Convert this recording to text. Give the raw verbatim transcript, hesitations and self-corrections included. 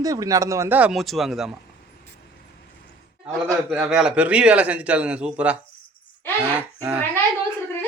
இப்படி நடந்து வந்தால் மூச்சு வாங்குதாமா. அவ்வளோதான் வேலை, பெரிய வேலை செஞ்சுட்டாளுங்க சூப்பராக. வெங்காயம் தோல்.